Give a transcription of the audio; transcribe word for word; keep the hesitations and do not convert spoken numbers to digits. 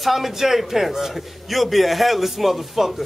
Tom and Jerry parents. You'll be a headless motherfucker.